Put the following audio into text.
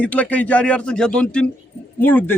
सांगितलं काही जारी अडचण, ह्या दोन तीन मूळ उद्देश.